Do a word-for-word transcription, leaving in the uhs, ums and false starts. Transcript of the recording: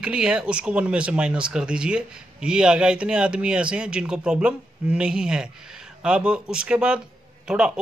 निकली है उसको वन में से माइनस कर दीजिए, ये आ गया इतने आदमी ऐसे हैं जिनको प्रॉब्लम नहीं है। अब उसके बाद थोड़ा।